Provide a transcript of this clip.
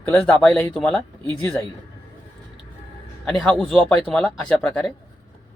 Clutch दाबायलाही तुम्हाला easy जाईल. आणि हा उजवा पाय तुम्हाला अशा प्रकारे.